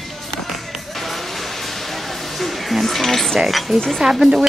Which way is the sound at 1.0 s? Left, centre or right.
Centre.